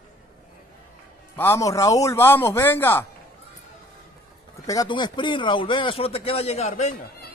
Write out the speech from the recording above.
Vamos, Raúl, vamos, venga. Pégate un sprint, Raúl, venga, solo te queda llegar, venga.